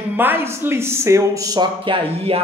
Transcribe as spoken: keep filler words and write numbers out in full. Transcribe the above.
Mais liceu, só que aí a